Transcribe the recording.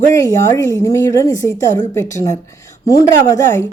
புகழை யாழில் இனிமையுடன் இசைத்து அருள் பெற்றனர். மூன்றாவதாய்.